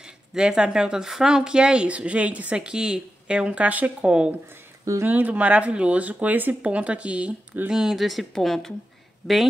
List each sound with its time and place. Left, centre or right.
0.0 s speech: centre
7.7 s speech: centre